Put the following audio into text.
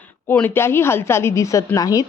कोणत्याही हालचाली दिसत नाहीत.